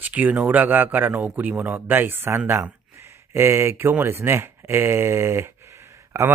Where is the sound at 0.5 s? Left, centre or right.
Right.